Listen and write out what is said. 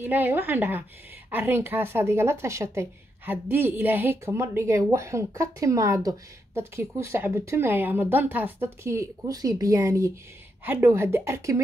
Ilaahay waxaan dhahaa, arrinkaasaad igala tashatay, haddii Ilaahay kama dhigay waxun ka timaado, dadkii kuu sacbatumaya ama dantaas dadkii kuusii biyaaniyey hadhow hadda arki.